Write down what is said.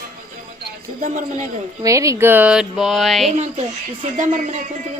ಸಿದ್ದಮ್ಮರ ಮನ್ಯಾಗ. Very good boy. ಏನಂತ ಈ ಸಿದ್ದಮ್ಮರ ಮನ್ಯಾಗ ಕುಂತ.